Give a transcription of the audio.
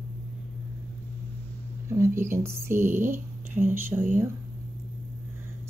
I don't know if you can see, I'm trying to show you.